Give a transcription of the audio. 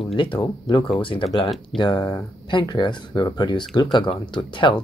Little glucose in the blood, the pancreas will produce glucagon to tell